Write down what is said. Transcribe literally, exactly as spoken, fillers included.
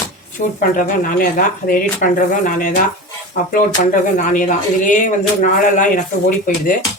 Shoot பண்ணுறதும் நானே தான், அதை எடிட் பண்ணுறதும் நானே தான், அப்லோட் பண்ணுறதும் நானே தான். இதுலேயே வந்து ஒரு நாளெல்லாம் எனக்கு ஓடி போயிடுது.